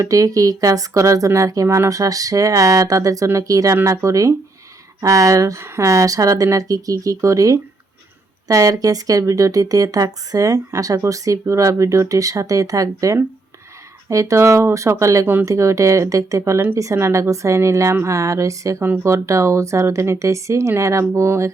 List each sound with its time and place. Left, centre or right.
0.0 s speech: right
1.6 s music: right
1.9 s speech: right
5.5 s speech: right
16.4 s speech: right
16.7 s speech: right
18.8 s speech: right
21.2 s music: right